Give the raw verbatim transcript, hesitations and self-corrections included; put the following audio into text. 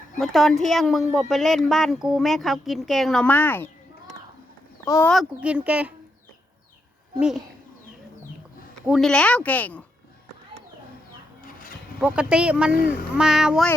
เมื่อตอนเที่ยงมึงบอกไปเล่นบ้านกูแม่เขากินแกงหน่อไม้ โอ้ยกูกินแกง มี กูนี่แล้วแกง ปกติมันมาเว้ย